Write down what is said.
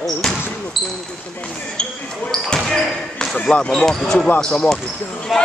It's a block by Marky. Two blocks by Marky.